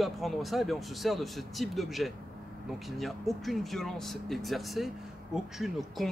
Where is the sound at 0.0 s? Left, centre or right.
Centre.